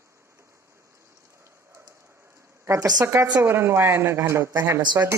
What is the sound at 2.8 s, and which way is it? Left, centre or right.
Speech, right.